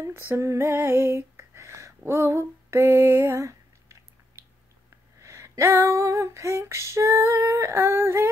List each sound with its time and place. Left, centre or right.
0.0 s female singing: right
5.2 s female singing: right